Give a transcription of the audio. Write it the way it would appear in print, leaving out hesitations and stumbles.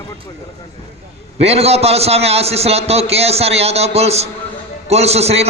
వేణుగోపాల స్వామి ఆశీస్సులతో KSR Yadav bulls Kolusu.